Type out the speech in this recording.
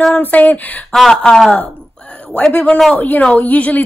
Know what I'm saying? White people know, you know, usually.